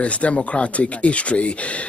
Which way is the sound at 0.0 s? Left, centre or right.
Left.